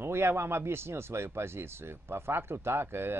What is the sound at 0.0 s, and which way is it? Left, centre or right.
Speech, right.